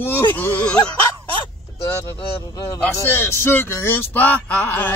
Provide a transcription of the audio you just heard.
I said sugar and spice.